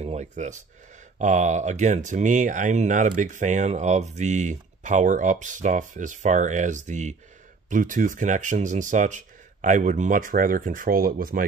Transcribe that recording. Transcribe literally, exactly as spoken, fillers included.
Like this. Uh, again, to me, I'm not a big fan of the power up stuff as far as the Bluetooth connections and such. I would much rather control it with my